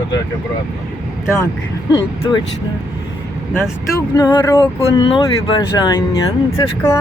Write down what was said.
Дать обратно. Так, точно. Наступного року нові бажання. Ну, це ж класно.